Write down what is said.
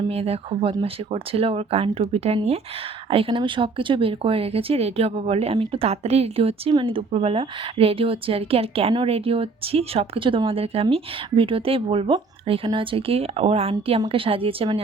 মেয়ে দেখো বদমাশি করছিল ওর কান টুপিটা নিয়ে। আর এখানে আমি সব কিছু বের করে রেখেছি, রেডি হবো বলে। আমি একটু তাড়াতাড়ি রেডি হচ্ছি, মানে দুপুরবেলা রেডি হচ্ছি আর কি। আর কেন রেডি হচ্ছি সব কিছু তোমাদেরকে আমি ভিডিওতেই বলবো। আর এখানে হচ্ছে কি ওর আন্টি আমাকে সাজিয়েছে, মানে।